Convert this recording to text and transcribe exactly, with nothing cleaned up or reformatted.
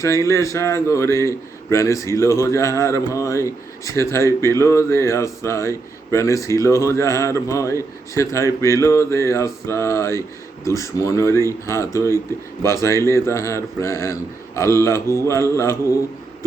ভাসাইলে সাগরে। প্রাণে ছিল যাহার ভয় সেথায় পেল যে আশ্রয়, প্রাণে ছিল যাহার ভয় সেথায় পেল যে আশ্রয়। দুশ্মনেরই হাত হইতে বাঁচাইলে তাহার প্রাণ। আল্লাহু আল্লাহু।